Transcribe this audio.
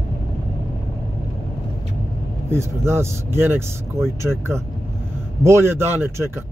Ispred nas Genex koji čeka, bolje dane čeka.